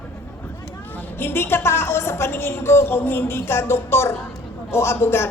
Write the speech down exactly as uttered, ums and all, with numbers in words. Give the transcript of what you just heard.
Hindi ka tao sa paningin ko kung hindi ka doktor o abogado.